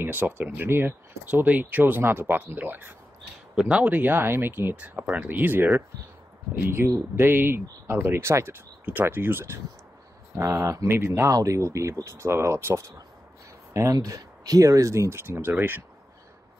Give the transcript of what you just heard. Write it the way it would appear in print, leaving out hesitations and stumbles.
A software engineer, so they chose another path in their life. But now with AI making it apparently easier, they are very excited to try to use it. Maybe now they will be able to develop software. And here is the interesting observation.